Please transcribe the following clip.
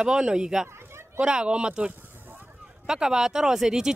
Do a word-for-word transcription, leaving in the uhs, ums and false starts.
Bono iga koragoma tore mpaka batoroseri.